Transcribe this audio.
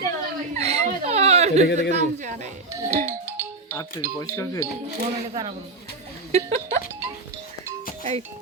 এদিকে এদিকে এদিকে। আচ্ছা, পরিষ্কার করে দিই। এই।